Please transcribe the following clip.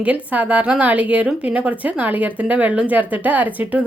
സാധാരണ നാളികേരും പിന്നെ കുറച്ച് നാളികേരത്തിന്റെ വെള്ളം ചേർത്തിട്ട് അരച്ചിട്ടും.